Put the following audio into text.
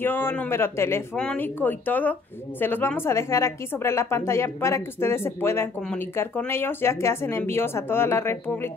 Número telefónico y todo. Se los vamos a dejar aquí sobre la pantalla para que ustedes se puedan comunicar con ellos, ya que hacen envíos a toda la República.